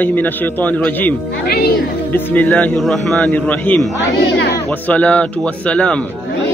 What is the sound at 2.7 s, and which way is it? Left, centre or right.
Speech, centre.